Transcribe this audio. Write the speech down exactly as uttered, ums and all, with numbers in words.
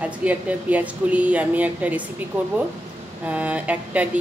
আজকে একটা পেঁয়াজকলি আমি একটা রেসিপি করব। একটা।